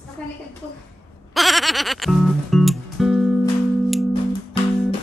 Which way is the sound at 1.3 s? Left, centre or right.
Centre.